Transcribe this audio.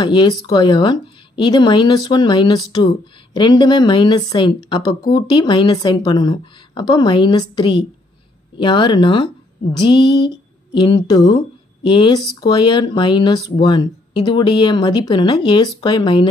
ஏ square, இது -1 -2 ரெண்டுமே minus sign. அப்போ கூட்டி மைனஸ் சைன் பண்ணணும். அப்போ -3 யாருன்னா g into a square minus 1. இதுவுடைய மதிப்பு என்னென்னா ஏ ஸ்கொயர்.